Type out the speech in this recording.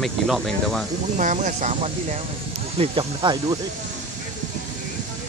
ไม่กี่รอบเองแต่ว่า กูเพิ่งมาเมื่อ3 วันที่แล้วไง นี่จำได้ด้วย